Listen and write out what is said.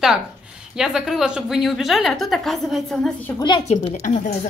Так, я закрыла, чтобы вы не убежали, а тут, оказывается, у нас еще гуляки были. А ну, давай.